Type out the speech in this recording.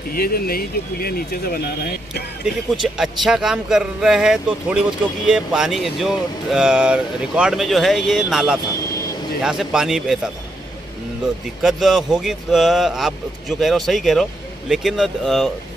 ये जो नई जो पुलिया नीचे से बना रहे हैं, देखिए कुछ अच्छा काम कर रहे हैं तो थोड़ी बहुत, क्योंकि ये पानी जो रिकॉर्ड में जो है ये नाला था, यहाँ से पानी बहता था, दिक्कत होगी। आप जो कह रहे हो सही कह रहे हो, लेकिन।